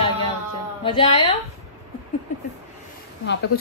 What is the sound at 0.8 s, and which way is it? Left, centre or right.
Speech, centre.